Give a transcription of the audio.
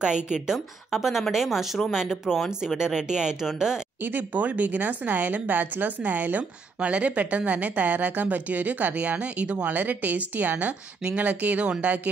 ആയി കിട്ടും. അപ്പോൾ നമ്മുടെ mushroom and prawns ഇവിടെ റെഡി ആയിട്ടുണ്ട്. ഇതിപ്പോൾ ബിഗിനേഴ്സിനായാലും ബാച്ചിലേഴ്സിനായാലും വളരെ പെട്ടെന്ന് തന്നെ തയ്യാറാക്കാൻ പറ്റിയൊരു കറിയാണ്. ഇത് വളരെ ടേസ്റ്റിയാണ്. നിങ്ങളൊക്കെ ഇത് ഉണ്ടാക്കി.